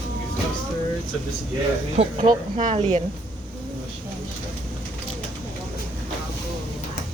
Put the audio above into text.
Custard. So this is หกครก5เหรียญ